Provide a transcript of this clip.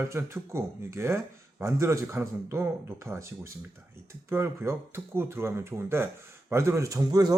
특구 이게 만들어질 가능성도 높아지고 있습니다. 이 특별구역 특구 들어가면 좋은데 말대로 이제 정부에서